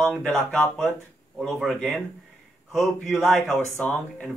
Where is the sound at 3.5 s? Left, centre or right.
Left.